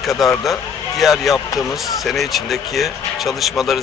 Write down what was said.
Kadar da diğer yaptığımız sene içindeki çalışmaları.